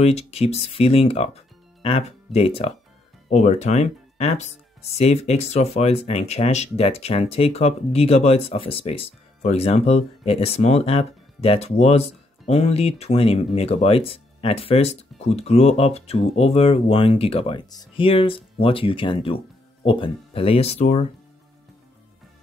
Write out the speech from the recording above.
Keeps filling up. App data. Over time, apps save extra files and cache that can take up gigabytes of space. For example, a small app that was only 20 megabytes at first could grow up to over 1 gigabyte. Here's what you can do. Open Play Store.